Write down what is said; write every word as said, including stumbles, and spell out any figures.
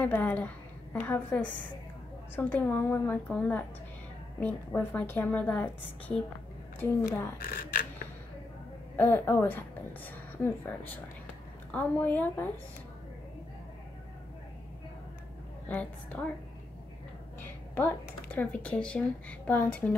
My bad. I have this something wrong with my phone that, I mean, with my camera that's keep doing that. Uh, it always happens. I'm very sorry. Um, well, yeah, guys. Let's start. But notification button to be